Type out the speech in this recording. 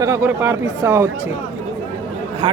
টাকা করে per piece চাওয়া হচ্ছে।